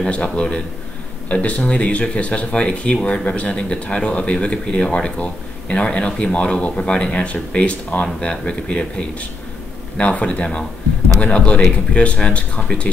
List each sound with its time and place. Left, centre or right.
0.0 s speech: left